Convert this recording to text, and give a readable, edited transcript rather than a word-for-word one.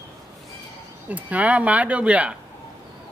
हाँ, महादेव भैया।